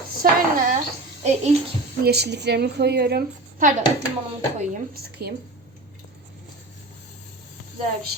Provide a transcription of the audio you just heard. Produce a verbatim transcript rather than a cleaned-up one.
Sonra e, ilk yeşilliklerimi koyuyorum. Pardon, ilk limonumu koyayım, sıkayım. Güzel bir